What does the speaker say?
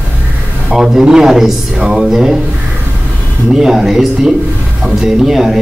Of the nearest.